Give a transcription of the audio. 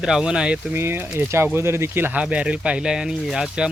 द्रावण आहे. तुम्ही याच्या अगोदर देखील हा बॅरेल पाहिला आहे आणि याच्या.